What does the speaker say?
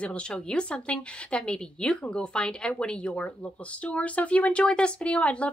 Able to show you something that maybe you can go find at one of your local stores. So if you enjoyed this video, I'd love